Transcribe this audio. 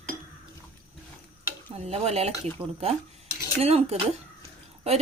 നല്ലപോലെ ഇളക്കി കൊടുക്കുക. ഇനി നമുക്കിത് ഒരു